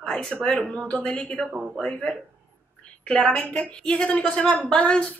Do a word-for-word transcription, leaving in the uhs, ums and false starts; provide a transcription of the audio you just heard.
Ahí se puede ver un montón de líquido, como podéis ver claramente. Y este tónico se llama Balance.